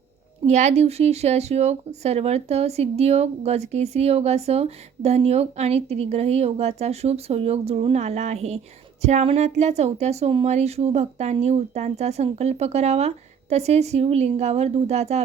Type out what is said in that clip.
या दिवशी शशयोग, सर्वार्थ सिद्धियोग, गजकेसरी योगासह धनयोग आणि त्रिग्रही योगाचा शुभ संयोग जुळून आला आहे. श्रावणातल्या चौथ्या सोमवारी शिवभक्तांनी व्रतांचा संकल्प करावा. तसेच शिवलिंगावर दुधाचा.